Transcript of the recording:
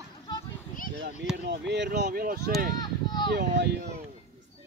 Jedan mirno, mirno, Miloše. Gdje ovaj...